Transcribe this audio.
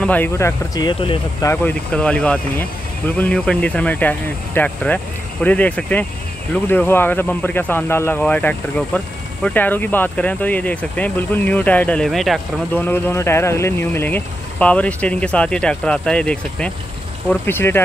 भाई को ट्रैक्टर चाहिए तो ले सकता है, कोई दिक्कत वाली बात नहीं है। बिल्कुल न्यू कंडीशन में ट्रैक्टर है। और ये देख सकते हैं लुक देखो, आगे से बम्पर क्या शानदार लगा हुआ है ट्रैक्टर के ऊपर। और टायरों की बात करें तो ये देख सकते हैं बिल्कुल न्यू टायर डले हुए हैं ट्रैक्टर में, दोनों के दोनों टायर अगले न्यू मिलेंगे। पावर स्टीयरिंग के साथ ये ट्रैक्टर आता है, ये देख सकते हैं। और पिछले टायर।